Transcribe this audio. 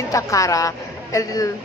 Cara el